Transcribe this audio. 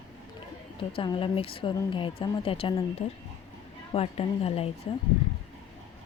तो चांगला मिक्स करून घ्यायचा. मग त्याच्यानंतर वाटण घालायचं.